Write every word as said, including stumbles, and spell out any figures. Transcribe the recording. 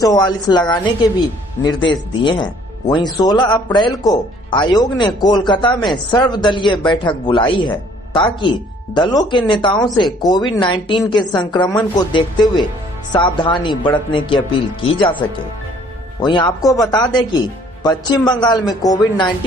चौवालीस लगाने के भी निर्देश दिए हैं। वहीं सोलह अप्रैल को आयोग ने कोलकाता में सर्वदलीय बैठक बुलाई है ताकि दलों के नेताओं से कोविड उन्नीस के संक्रमण को देखते हुए सावधानी बरतने की अपील की जा सके। वहीं आपको बता दें कि पश्चिम बंगाल में कोविड उन्नीस।